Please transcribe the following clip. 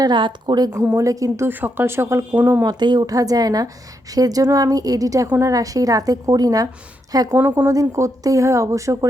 রাত করে ঘুমোলে কিন্তু সকাল সকাল কোনো মতেই ওঠা যায় না, সেজন্য আমি এডিট এখন আর সেই রাতে করি না। হ্যাঁ, কোনো কোনো দিন করতেই হয় অবশ্য করে।